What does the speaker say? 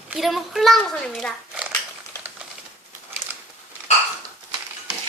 이름은 홀랑손입니다.